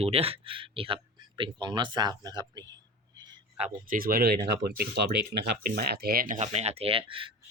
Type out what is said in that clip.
อยู่เด้อนี่ครับเป็นของน็อตซาวนะครับนี่ ครับผมสวยๆเลยนะครับผมเป็นกรอบเหล็กนะครับ เป็นไม้อาแท้นะครับ ไม้อาแท้